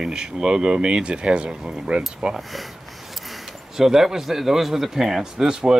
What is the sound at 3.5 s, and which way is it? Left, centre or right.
Speech, centre.